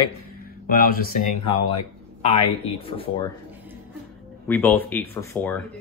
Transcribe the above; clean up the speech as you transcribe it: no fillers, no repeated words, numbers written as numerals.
But I was just saying how like I eat for four. We both eat for four.